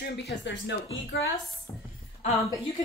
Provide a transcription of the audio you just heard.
Because there's no egress, but you can.